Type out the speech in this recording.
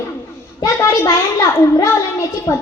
त्या काळी बायांना उमरा ओलांडण्याची.